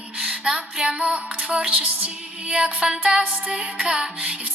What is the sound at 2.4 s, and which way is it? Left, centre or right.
Music, right.